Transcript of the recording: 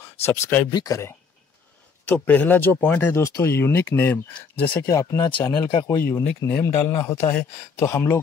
Subscribe भी करें। तो पहला जो पॉइंट है दोस्तों, यूनिक नेम। जैसे कि अपना चैनल का कोई यूनिक नेम डालना होता है तो हम लोग